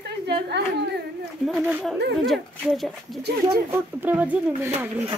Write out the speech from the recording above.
Na, na, na, dža, dža, dža, dža, prevadzinen len avri.